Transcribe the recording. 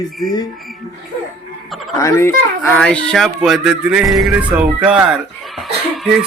आणि अशा पद्धतीने हे इकडे सौकार हे.